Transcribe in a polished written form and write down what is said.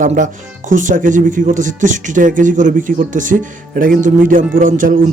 আমরা খুচরা কেজি বিক্রি করতেছি 63 টাকা কেজি করে বিক্রি করতেছি। এটা কিন্তু মিডিয়াম পুরান চাল।